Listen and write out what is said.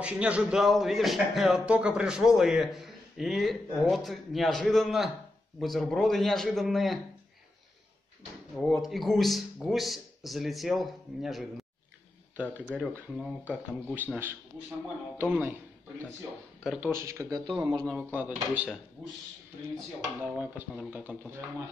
Вообще не ожидал, видишь, только пришел и вот неожиданно, бутерброды неожиданные. Вот, и гусь залетел неожиданно. Так, Игорек, ну как там гусь наш? Гусь нормально, он томный. Прилетел. Так, картошечка готова, можно выкладывать гуся. Гусь прилетел. Давай посмотрим, как он тут. Прямо.